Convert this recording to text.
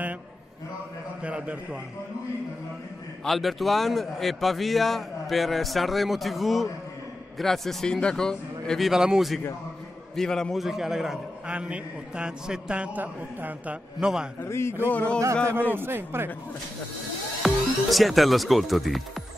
Per Albert One. Albert One e Pavia per Sanremo TV. Grazie sindaco e viva la musica. Viva la musica alla grande. Anni 80, 70, 80, 90. Rigorosamente. Sempre. Siete all'ascolto di